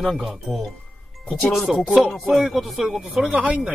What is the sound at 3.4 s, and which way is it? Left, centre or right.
Speech, right.